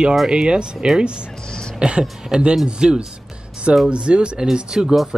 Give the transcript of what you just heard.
A-R-E-S, Ares? And then Zeus. So Zeus and his two girlfriends.